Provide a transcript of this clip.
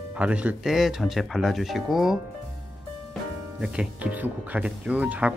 바르실 때 전체 발라주시고 이렇게 깊숙하게 쭉 하고.